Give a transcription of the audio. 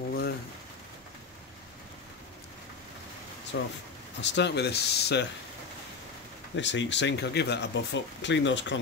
So I'll start with this heatsink. I'll give that a buff up, clean those